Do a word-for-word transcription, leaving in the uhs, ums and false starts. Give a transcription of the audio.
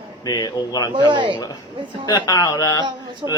นี่องค์กำลังจะลงแล้ว ไม่ใช่ เอาละ นั่งชั่ว